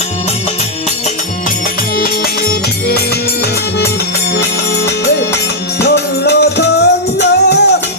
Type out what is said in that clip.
ধন্য ধন্য।